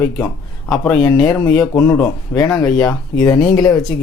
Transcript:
வைக்கும். அப்புறம் என் நேர்மையை கொன்னுடும். வேணாங்க ஐயா, இதை நீங்களே வச்சுக்க.